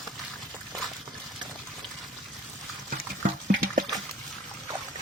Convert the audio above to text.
(no speech)